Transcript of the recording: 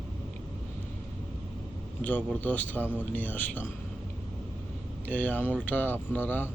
জবরদস্ত আমল নিয়ে আসলাম। এই আমলটা আপনারা